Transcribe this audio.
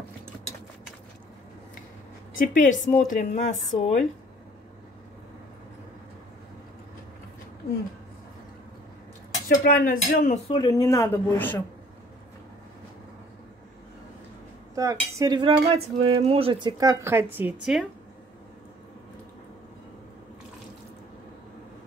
Теперь смотрим на соль. Все правильно сделано, солью не надо больше. Так, сервировать вы можете как хотите.